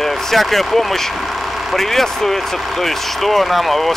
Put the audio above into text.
Всякая помощь приветствуется, то есть что нам